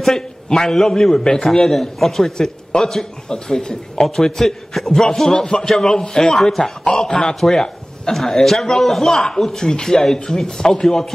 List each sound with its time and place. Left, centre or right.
0.0 s a man's voice: centre